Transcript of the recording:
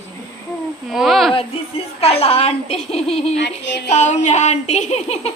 Oh, this is Kala aunty, Soumya aunty.